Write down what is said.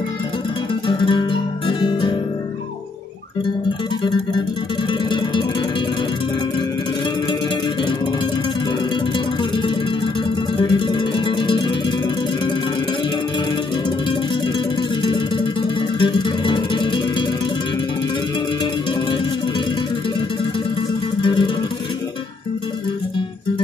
(no speech)